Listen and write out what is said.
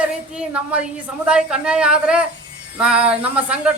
ರೀತಿ ನಮ್ಮ ಈ ಸಮುದಾಯಕ್ಕೆ ಅನ್ಯಾಯ ಆದರೆ ನಮ್ಮ ಸಂಘಟನೆ.